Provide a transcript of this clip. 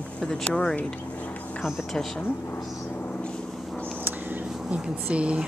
For the juried competition. You can see